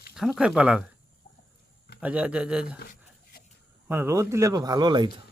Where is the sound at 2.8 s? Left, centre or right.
Left.